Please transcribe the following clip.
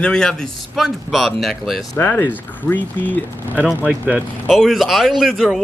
And then we have the SpongeBob necklace. That is creepy. I don't like that. Oh, his eyelids are